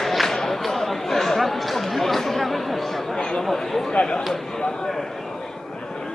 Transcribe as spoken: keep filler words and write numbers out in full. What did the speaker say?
Bramkarz odbił, ale do bramek gościa, tak?